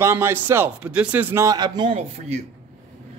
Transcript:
By myself, but this is not abnormal for you.